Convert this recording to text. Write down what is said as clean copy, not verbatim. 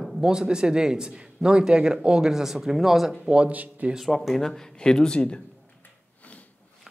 Bons antecedentes, não integra organização criminosa, pode ter sua pena reduzida.